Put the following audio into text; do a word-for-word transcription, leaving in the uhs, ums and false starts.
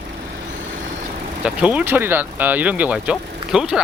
자, 겨울철이란 아, 이런 경우가 있죠. 겨울철.